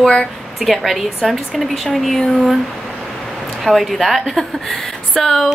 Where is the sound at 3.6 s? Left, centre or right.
Centre.